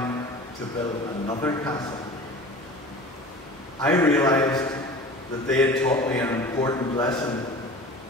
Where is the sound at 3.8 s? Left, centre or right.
Centre.